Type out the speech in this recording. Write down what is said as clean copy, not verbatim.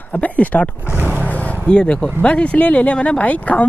अबे स्टार्ट हो, ये देखो, बस इसलिए ले लिया मैंने भाई, काम।